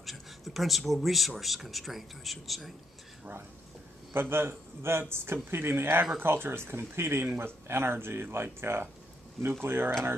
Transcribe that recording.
The principal resource constraint, I should say. Right. But that's competing, the agriculture is competing with energy, like nuclear energy.